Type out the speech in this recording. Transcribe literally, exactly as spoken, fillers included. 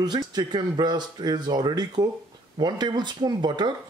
Using chicken breast is already cooked. one tablespoon butter.